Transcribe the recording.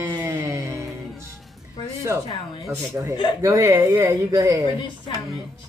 For this challenge. Okay, go ahead. Go ahead. Yeah, you go ahead. For this challenge.